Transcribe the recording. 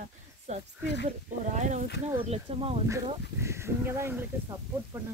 Subscriber ஒரு 1000 வந்துச்சுன்னா 1 லட்சமாக வந்துடும். நீங்கள் தான் எங்களுக்கு சப்போர்ட் பண்ணணும்.